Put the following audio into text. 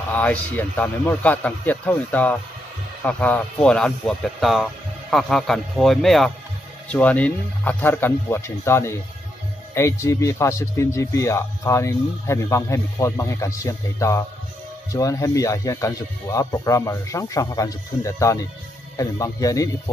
IC an ta memory card tang tiat tho ni ta kha kha phone an vuah bet ta kha kha kan phawi mai a chuanin a thar kan vuah thin ta ni 8GB kha 16GB ah khanin hemi hmang hemi khawl hmang hi kan siam thei ta chuan hemi ah hian kan zuk vuah a programmer hrang hrang kha kan zuk thun leh ta ni hemi hmang hianin i phone.